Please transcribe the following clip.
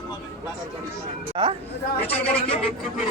হ্যাঁ?